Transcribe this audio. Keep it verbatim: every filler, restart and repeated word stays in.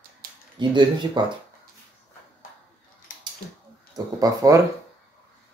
De dois mil e vinte e quatro. Tocou pra fora.